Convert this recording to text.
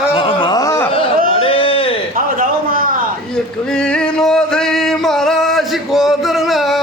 એકલી નો થઈ મારા શિકોતરના.